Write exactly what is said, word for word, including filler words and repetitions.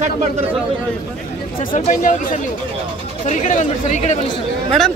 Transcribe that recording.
Sir ಸ್ವಲ್ಪ ಹಿಂದೆ ಹೋಗಿ ಸರ್ ನೀವು. ಸರ್ ಈ ಕಡೆ ಬಂದ್ಬಿಡಿ ಸರ್, ಈ ಕಡೆ ಬನ್ನಿ ಸರ್. ಮೇಡಮ್.